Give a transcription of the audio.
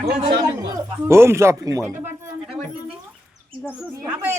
Home shopping mall.